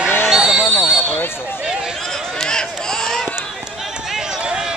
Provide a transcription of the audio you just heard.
Esa mano, a fuerza.